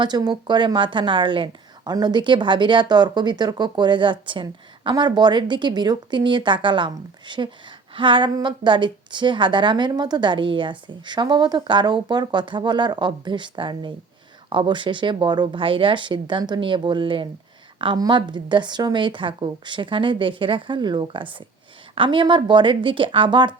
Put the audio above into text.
চুমুক করে মাথা নাড়লেন। অন্যদিকে ভাবিরা তর্ক বিতর্ক করে যাচ্ছেন। আমার বরের দিকে বিরক্তি নিয়ে তাকালাম। সে হাদারামের মতো দাঁড়িয়ে আছে। সম্ভবত কারো উপর কথা বলার অভ্যেস তার নেই। অবশেষে বড় ভাইরা সিদ্ধান্ত নিয়ে বললেন, আম্মা বৃদ্ধাশ্রমেই থাকুক, সেখানে দেখে রাখার লোক আছে। আমি আমার বরের দিকে আবার